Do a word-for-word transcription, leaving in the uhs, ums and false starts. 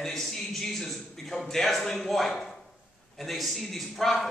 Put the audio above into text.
And they see Jesus become dazzling white. And they see these prophets.